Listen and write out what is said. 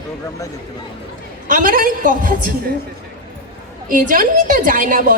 আমার অনেক কথা ছিল, এ জন্মে তা যায় না।